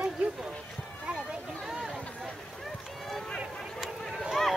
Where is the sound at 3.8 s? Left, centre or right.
Centre.